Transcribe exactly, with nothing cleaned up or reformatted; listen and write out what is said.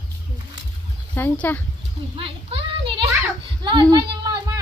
ฉันจ้ะ ไม่ป้านี่เด้ลอยไปยังลอยมา